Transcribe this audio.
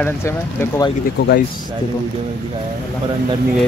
Garden से मैं। देखो भाई, देखो गाइस, देखो वीडियो में दिखाया है, पर अंदर नहीं गए।